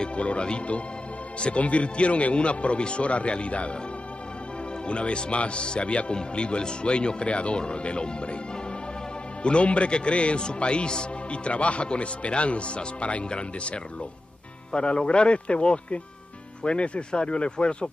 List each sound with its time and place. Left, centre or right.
0.0 s speech: left
4.8 s a man's voice: left
9.4 s a man's voice: left